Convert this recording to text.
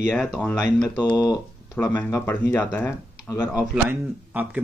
है तो ऑनलाइन में तो थोड़ा महंगा पड़ ही जाता है। अगर ऑफलाइन आपके।